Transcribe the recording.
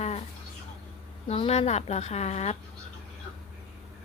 น้องนอนหลับเหรอครับ